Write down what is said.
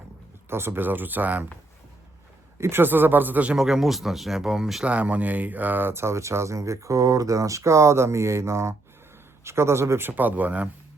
To sobie zarzucałem. I przez to za bardzo też nie mogłem usnąć, nie? Bo myślałem o niej cały czas i mówię, kurde, no szkoda mi jej, no. Szkoda, żeby przepadła, nie?